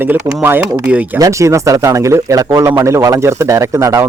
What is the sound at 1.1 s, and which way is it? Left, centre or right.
Speech, right.